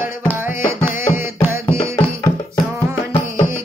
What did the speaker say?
गड़वाए दे तगड़ी सोने।